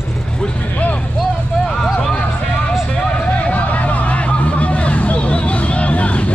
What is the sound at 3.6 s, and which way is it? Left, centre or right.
Vehicle, left.